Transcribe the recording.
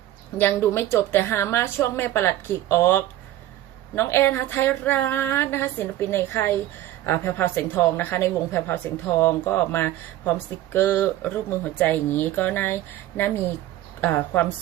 ยังดูไม่จบแต่ฮามากช่วงแม่ประหลัดขีกออก น้องแอนหทัยรัตน์นะคะศิลปินในค่ายแพรวพราวแสงทองนะคะ ในวงแพรวพราวแสงทองก็ออกมาพร้อมสติกเกอร์รูปมือหัวใจอย่างนี้ก็น่ามี ความ